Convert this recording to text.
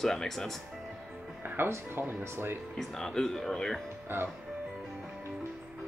So that makes sense. How is he calling this late? He's not. This is earlier. Oh.